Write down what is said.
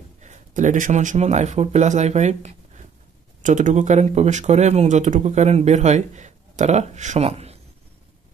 তাহলে এটি সমান সমান I4 plus I5, যতটুকু কারেন্ট প্রবেশ করে এবং যতটুকু কারেন্ট বের হয় তারা সমান।